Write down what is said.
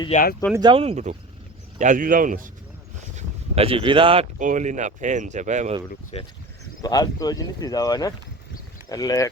આજ તો નથી જવાનું ને બધું, આજ બી જવાનું છે. હજી વિરાટ કોહલીના ફેન છે ભાઈ અમારું બધું છે, તો આજ તો હજી નથી જવાના એટલે.